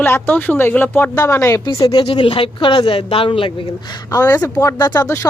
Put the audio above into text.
এত সুন্দর, এগুলো পর্দা বানায় পিছে দিয়ে যদি লাইভ করা যায় দারুণ লাগবে কিন্তু। আমাদের কাছে পর্দা চাদর সব।